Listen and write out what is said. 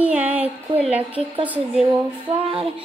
È quella, che cosa devo fare?